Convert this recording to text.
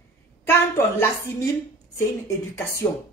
Quand on l'assimile, c'est une éducation.